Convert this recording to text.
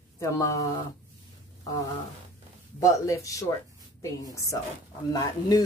Them butt lift short things. So I'm not new.